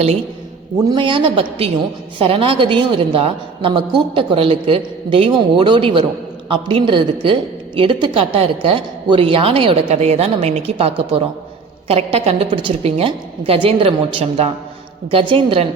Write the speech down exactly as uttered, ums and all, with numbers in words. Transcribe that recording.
உண்மையான பக்தியும் சரணாகதியும் இருந்தா நம்ம கூப்பிட்ட குரலுக்கு தெய்வம் ஓடோடி வரும் அப்படின்றதுக்கு எடுத்துக்காட்டா இருக்க ஒரு யானையோட கதையை தான் நம்ம இன்னைக்கு பார்க்க போறோம். கரெக்டாக கண்டுபிடிச்சிருப்பீங்க, கஜேந்திர மோட்சம் தான். கஜேந்திரன்.